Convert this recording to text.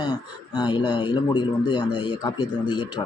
இளங்கோவடிகள் வந்து அந்த காப்பியத்தை வந்து இயற்றார்.